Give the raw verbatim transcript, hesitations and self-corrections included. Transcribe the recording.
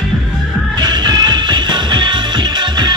(no speech)